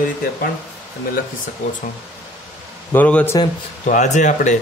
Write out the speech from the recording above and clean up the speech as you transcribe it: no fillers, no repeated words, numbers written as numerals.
રીતે પણ તમે લખી શકો છો, બરોબર છે? તો આજે આપણે.